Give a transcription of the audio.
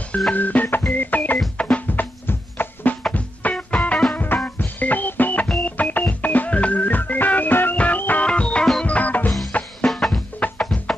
(no speech)